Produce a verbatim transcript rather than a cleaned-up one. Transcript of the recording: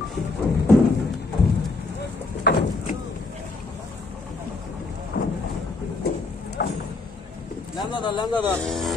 ল্যান্দা ধর, ল্যান্দা ধর।